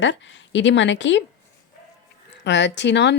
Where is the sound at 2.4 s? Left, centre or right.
Left.